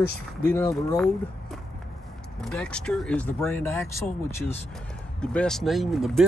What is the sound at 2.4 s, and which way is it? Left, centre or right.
Speech, centre.